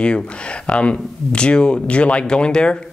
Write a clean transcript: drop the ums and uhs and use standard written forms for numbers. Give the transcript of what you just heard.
Do you like going there?